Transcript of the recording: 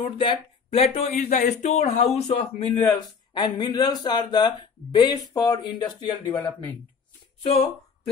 That plateau is the storehouse of minerals, and minerals are the base for industrial development. So